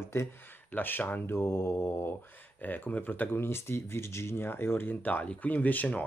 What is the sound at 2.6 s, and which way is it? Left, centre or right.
Speech, left.